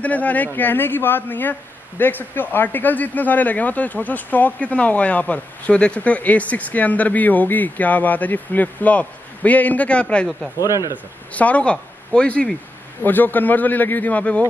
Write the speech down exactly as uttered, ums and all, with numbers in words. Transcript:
इतने सारे, कहने की बात नहीं है, देख सकते हो आर्टिकल्स इतने सारे लगे हुए हैं, तो सोचो स्टॉक कितना होगा यहाँ पर। सो देख सकते हो ए सिक्स के अंदर भी होगी, क्या बात है जी। फ्लिप फ्लॉप भैया इनका क्या प्राइस होता है? Four hundred sir. सारों का, कोई सी भी। और जो कन्वर्स वाली लगी हुई थी वहाँ पे वो?